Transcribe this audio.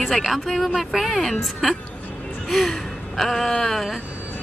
He's like, I'm playing with my friends.